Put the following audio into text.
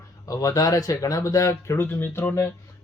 વધારે છે. ઘણા બધા ખેડૂત મિત્રોને.